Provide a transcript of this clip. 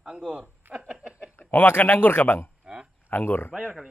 Anggur. Mau makan anggur kah, Bang? Hah? Anggur. Bayar kali.